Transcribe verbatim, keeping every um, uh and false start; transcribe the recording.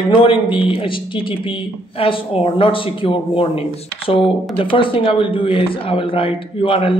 Ignoring the H T T P S or not secure warnings. So the first thing I will do is I will write U R L.